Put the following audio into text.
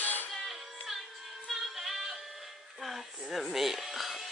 Ah, t'es la meilleure.